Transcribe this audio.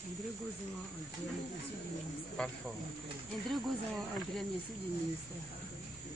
André Gozon André, je suis du ministère. Parle fort. André Gozon André, je suis du ministère.